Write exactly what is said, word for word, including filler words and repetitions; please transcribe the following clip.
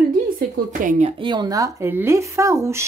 Je le dis, c'est coquin. Et on a les farouches.